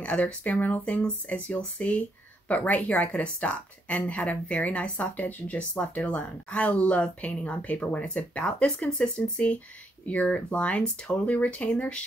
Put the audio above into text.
Other experimental things, as you'll see, but right here I could have stopped and had a very nice soft edge and just left it alone. I love painting on paper when it's about this consistency. Your lines totally retain their shape.